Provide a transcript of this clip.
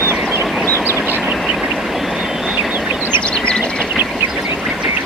(no speech)